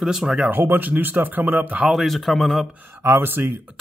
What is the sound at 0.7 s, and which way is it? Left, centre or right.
Speech, right.